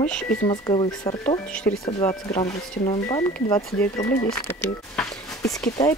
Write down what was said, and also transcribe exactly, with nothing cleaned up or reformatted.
Из мозговых сортов четыреста двадцать грамм в жестяной банке, двадцать девять рублей десять копеек. Из Китая.